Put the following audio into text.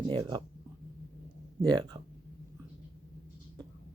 เนี่ยครับ เนี่ยครับ